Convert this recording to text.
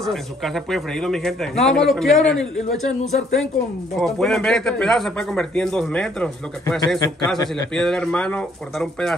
En su casa puede freírlo, mi gente. Nada más lo quiebran y lo echan en un sartén con Como pueden ver, este pedazo se puede convertir en 2 metros. Lo que puede hacer en su casa, si le pide al hermano cortar un pedazo.